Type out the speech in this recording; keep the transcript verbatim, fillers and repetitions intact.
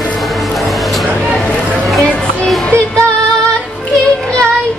Keď si ty taký kraj.